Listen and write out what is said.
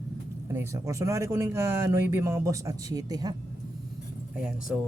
Ano so kursunari ko ning 9 mga boss at 7 ha. Ayan, so.